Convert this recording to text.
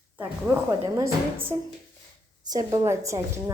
Так, виходимо звідси. Це була ця кімната.